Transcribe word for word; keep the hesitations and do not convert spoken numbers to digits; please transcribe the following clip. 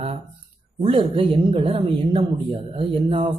உள்ளே இருக்கிற எண்களை நம்ம எண்ண முடியாது. அது என் ஆஃப்.